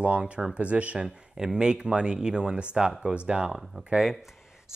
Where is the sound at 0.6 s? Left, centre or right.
Right.